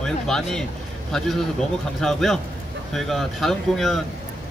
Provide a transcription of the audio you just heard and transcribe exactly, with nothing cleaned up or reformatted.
이렇게 많이 봐주셔서 너무 감사하고요. 저희가 다음 공연.